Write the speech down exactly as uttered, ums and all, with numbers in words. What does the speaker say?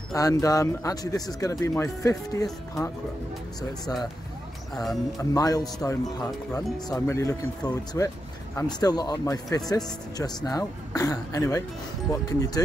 And um, actually this is gonna be my fiftieth parkrun. So it's a, um, a milestone parkrun, so I'm really looking forward to it. I'm still not at my fittest just now. Anyway, what can you do?